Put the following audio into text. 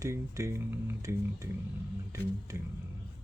ตึงตึงตึงตึงตึงตึง